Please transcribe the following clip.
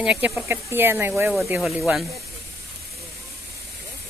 Aquí es porque tiene huevos, dijo el iguana.